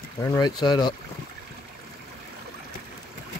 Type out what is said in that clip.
Turn right side up.